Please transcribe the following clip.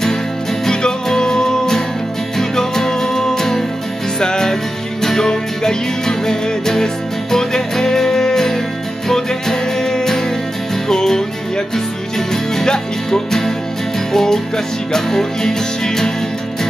うどんうどん、讃岐うどんが有名です。おでんおでん、こんにゃく筋肉大根、お菓子がおいしい。